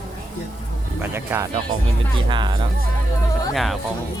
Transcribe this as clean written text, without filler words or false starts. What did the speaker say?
บรรยากาศเนาะของมื้อวันที่ 5 เนาะ วันที่ 5 ของ